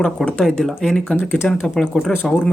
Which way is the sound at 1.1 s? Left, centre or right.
Left.